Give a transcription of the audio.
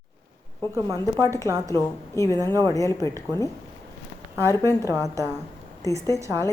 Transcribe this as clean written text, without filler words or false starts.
ఒక మందపాటి క్లాత్లో ఈ విధంగా వడియాలు పెట్టుకొని ఆరిపోయిన తర్వాత తీస్తే చాలా.